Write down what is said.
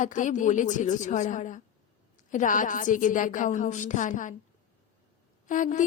হাতে বলেছিল ছড়া, রাত জেগে দেখা অনুষ্ঠান। একদিন।